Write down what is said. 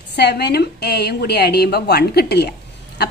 7ഉം എയും കൂടി ആഡ് ചെയ്യുമ്പോൾ 1 കിട്ടില്ല.